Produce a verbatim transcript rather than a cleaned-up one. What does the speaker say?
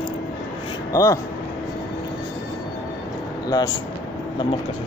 Ah. Las, las moscas.